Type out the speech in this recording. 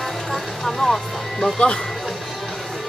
다 먹었어. 먹어.